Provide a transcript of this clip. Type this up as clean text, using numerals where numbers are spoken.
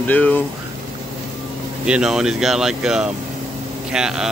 Do, you know, and he's got like a cat.